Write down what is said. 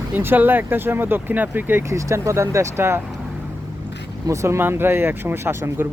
ইনশাল্লাহ একটা সময় দক্ষিণ আফ্রিকা এই খ্রিস্টান প্রধান দেশটা মুসলমানরাই একসময় শাসন করবে।